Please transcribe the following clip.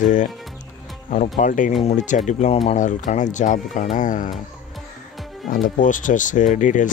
அப்புறம் பாலிடெக்னிக் முடித்த டிப்ளமோ மாணவர்களுக்கான ஜாபுக்கான அந்த போஸ்டர்ஸு டீட்டெயில்ஸ்.